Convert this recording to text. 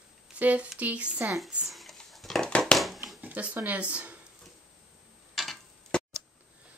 50 cents. This one is.